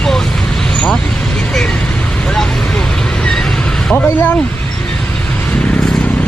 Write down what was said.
Ha? Itim. Wala akong blue. Okay lang.